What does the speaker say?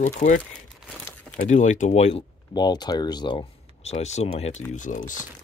Real quick. I do like the white wall tires though, so I still might have to use those.